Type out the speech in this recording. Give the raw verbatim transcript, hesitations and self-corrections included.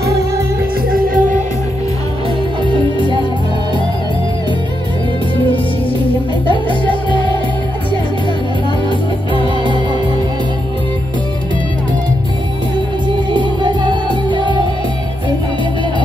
笑容，爱好听这就是海当上的请男子汉。真情的男人。